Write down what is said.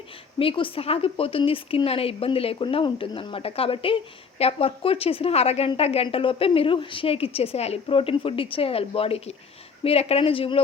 మీకు సాగిపోతుంది స్కిన్ అనే ఇబ్బంది లేకుండా ఉంటుందన్నమాట. కాబట్టి వర్కౌట్ చేసిన అరగంట గంటలోపే మీరు షేక్ ఇచ్చేసేయాలి, ప్రోటీన్ ఫుడ్ ఇచ్చేయాలి బాడీకి. మీరు ఎక్కడైనా జిమ్లో.